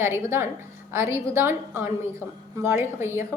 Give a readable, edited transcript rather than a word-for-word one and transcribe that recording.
அறிவுதான் ஆன்மீகம். வாழ்க வையகம்.